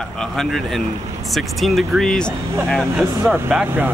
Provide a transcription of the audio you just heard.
116 degrees, and this is our background.